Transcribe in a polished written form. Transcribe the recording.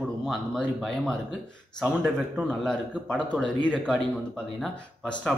போடுவோமோ அந்த மாதிரி பயமாக இருக்குது. சவுண்ட் எஃபெக்ட்டும் நல்லா இருக்குது. படத்தோட ரீ ரெக்கார்டிங் வந்து பார்த்தீங்கன்னா ஃபஸ்ட் ஹாஃப்.